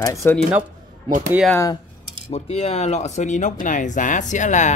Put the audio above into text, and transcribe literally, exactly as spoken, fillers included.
Đấy, sơn inox, một cái một cái lọ sơn inox này giá sẽ là.